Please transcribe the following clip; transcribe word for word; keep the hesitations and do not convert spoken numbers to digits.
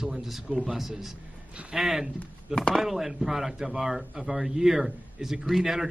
Into school buses. And the final end product of our, of our year is a green energy.